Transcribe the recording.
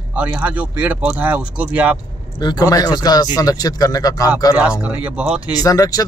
और यहाँ जो पेड़ पौधा है उसको भी आप बिल्कुल मैं उसका संरक्षित करने का काम कर रहा हूँ। बहुत ही संरक्षित।